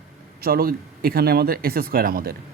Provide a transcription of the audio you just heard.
চলক এখানে আমাদের এস স্কোয়ার আমাদের।